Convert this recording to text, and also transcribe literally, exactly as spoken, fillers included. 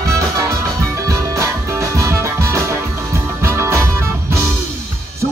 So